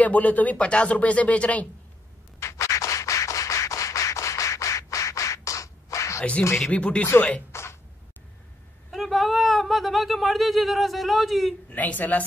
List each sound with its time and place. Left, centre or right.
0.0 s speech: left
2.4 s scratch: left
6.7 s speech: left
8.9 s speech: centre
11.7 s a woman's voice: left